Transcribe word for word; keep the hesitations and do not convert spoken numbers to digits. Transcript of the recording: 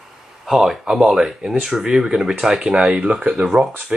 Hi, I'm Ollie. In this review we're going to be taking a look at the Roxfit.